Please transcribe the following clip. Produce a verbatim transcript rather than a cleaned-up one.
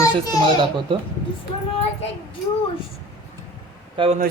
Process तुम्हाला दाखवतो. Juice बनवायचे, ज्यूस. काय बनवायचे?